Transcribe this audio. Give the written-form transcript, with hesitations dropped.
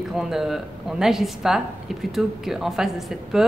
Qu'on n'agisse pas, et plutôt qu'en face de cette peur,